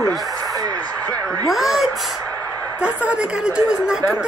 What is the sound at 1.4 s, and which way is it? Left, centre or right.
Speech, centre.